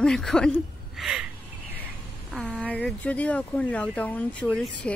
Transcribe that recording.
এখন। আর যদিও এখন লকডাউন চলছে।